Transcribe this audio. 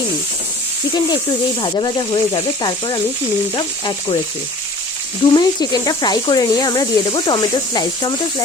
চিকেনটা একটু যেই ভাজা ভাজা হয়ে যাবে, তারপর আমি নুনটা অ্যাড করেছি। 2 মিনিট চিকেনটা ফ্রাই করে নিয়ে আমরা দিয়ে দেবো tomato slice. Tomato slice.